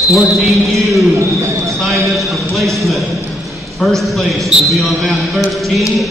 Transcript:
14U assignments for placement. First place will be on mat 13.